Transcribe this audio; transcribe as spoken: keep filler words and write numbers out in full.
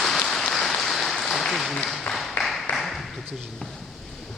То це жінка.